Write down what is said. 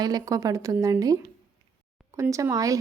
Oil ఎక్కువ పడుతుందండి. కొంచెం ఆయిల్.